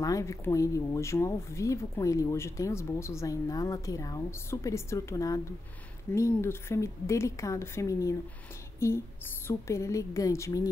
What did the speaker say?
Live com ele hoje, um ao vivo com ele hoje. Tem os bolsos aí na lateral, super estruturado, lindo, delicado, feminino e super elegante, meninas.